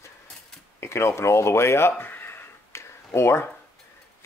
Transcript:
It can open all the way up, or